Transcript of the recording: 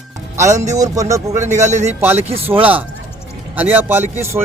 आळंदीहून पंढरपूरकडे निघालेली ही पालखी सोहळा आणि या पालखी सोहळ्या.